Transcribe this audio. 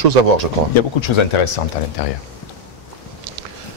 Choses à voir, je crois. Il y a beaucoup de choses intéressantes à l'intérieur.